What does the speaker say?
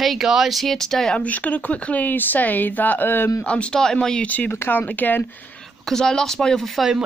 Hey guys, here today I'm just going to quickly say that I'm starting my YouTube account again because I lost my other phone.